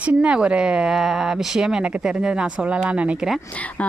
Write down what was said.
சின்ன ஒரு விஷயம் எனக்கு தெரிஞ்சது நான் சொல்லலாம்னு நினைக்கிறேன்.